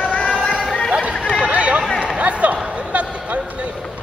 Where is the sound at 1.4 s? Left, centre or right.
Right.